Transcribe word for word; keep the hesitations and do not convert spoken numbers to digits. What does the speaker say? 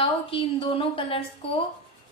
कि इन दोनों कलर्स को।